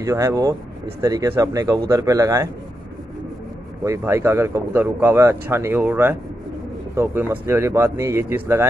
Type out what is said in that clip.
जो है वो इस तरीके से अपने कबूतर पे लगाएं। कोई भाई का अगर कबूतर रुका हुआ है, अच्छा नहीं उड़ रहा है, तो कोई मसले वाली बात नहीं है, ये चीज़ लगाएं।